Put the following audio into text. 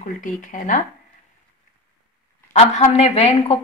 ठीक है ना। अब हमने वेन को।